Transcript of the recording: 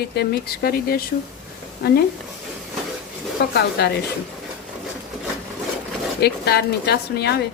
રીતે મિક્સ કરી દેશું અને પકાવતા રહેશું. એક તારની ચાસણી આવે.